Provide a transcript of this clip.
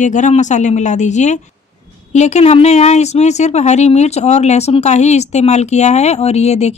गरम मसाले मिला दीजिए। लेकिन हमने यहाँ इसमें सिर्फ हरी मिर्च और लहसुन का ही इस्तेमाल किया है। और ये देखिए।